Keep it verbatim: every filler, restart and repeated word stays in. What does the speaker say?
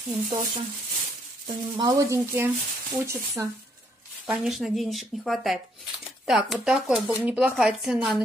Им тоже. Они молоденькие, учатся. Конечно, денежек не хватает. Так, вот такой был неплохая цена на